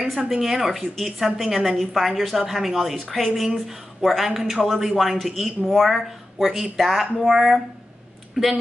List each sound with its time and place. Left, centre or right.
0.1 s a woman's voice: centre